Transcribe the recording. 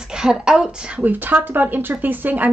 Cut out. We've talked about interfacing. I'm